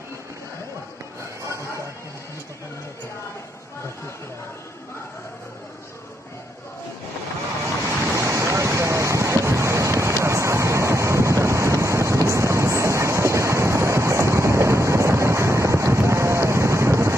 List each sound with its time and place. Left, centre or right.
7.6 s waves: right